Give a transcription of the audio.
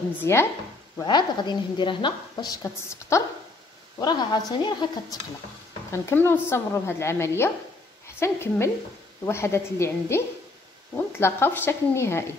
مزيان، وعاد غادي نديرها هنا باش كتسقطر، وراها عاوتاني راها كتقلى. كنكملوا نستمروا بهذه العملية حتى نكمل الوحدات اللي عندي ونتلاقاو في الشكل النهائي.